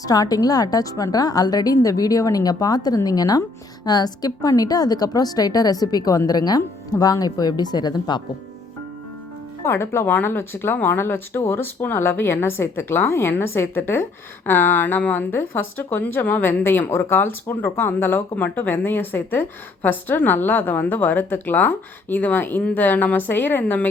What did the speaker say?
ஸ்டார்டிங்கில் அட்டாச் பண்ணுறேன். ஆல்ரெடி இந்த வீடியோவை நீங்கள் பார்த்துருந்தீங்கன்னா ஸ்கிப் பண்ணிவிட்டு அதுக்கப்புறம் ஸ்ட்ரைட்டாக ரெசிபிக்கு வந்துடுங்க. வாங்க இப்போ எப்படி செய்கிறதுன்னு பார்ப்போம். அடுப்பில் வானல் வச்சுக்கலாம். வானல் வச்சுட்டு ஒரு ஸ்பூன் அளவு எண்ணெய் சேர்த்துக்கலாம். எண்ணெய் சேர்த்துட்டு நம்ம வந்து ஃபஸ்ட்டு கொஞ்சமாக வெந்தயம், ஒரு 1/4 ஸ்பூன் இருக்கும், அந்த அளவுக்கு மட்டும் வெந்தயம் சேர்த்து ஃபஸ்ட்டு நல்லா அதை வந்து வறுத்துக்கலாம். இது இந்த நம்ம செய்கிற இந்த